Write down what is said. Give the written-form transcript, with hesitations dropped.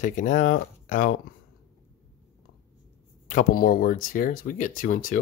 Taken out, out. A couple more words here, so we get 2 and 2.